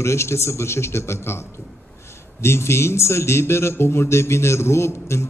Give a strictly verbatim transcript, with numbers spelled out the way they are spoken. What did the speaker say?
Dorește, săvârșește păcatul. Din ființă liberă, omul devine rob în